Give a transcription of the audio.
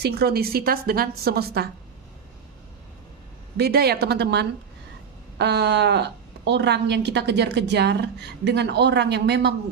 Sinkronisitas dengan semesta. Beda ya teman-teman, orang yang kita kejar-kejar dengan orang yang memang